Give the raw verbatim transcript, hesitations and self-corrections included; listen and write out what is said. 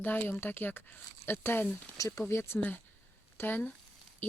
Dają tak jak ten, czy powiedzmy ten.